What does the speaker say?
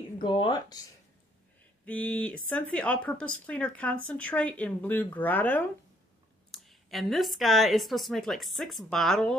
Got the Scentsy All-Purpose Cleaner Concentrate in Blue Grotto. And this guy is supposed to make like 6 bottles.